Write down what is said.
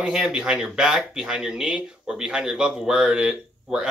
Hand behind your back, behind your knee, or behind your glove, wherever